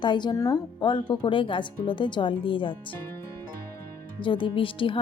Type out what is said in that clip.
তাই জন্য অল্প করে গাছগুলোতে জল দিয়ে যাচ্ছি। যদি বৃষ্টি হয়।